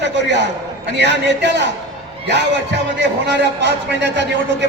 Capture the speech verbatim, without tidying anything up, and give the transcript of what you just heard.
करूया आणि या नेत्याला या वर्षामध्ये होणाऱ्या पाच महिन्याच्या निवडणुकी.